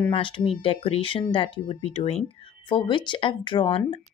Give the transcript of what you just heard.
Janmashtami decoration that you would be doing, for which I've drawn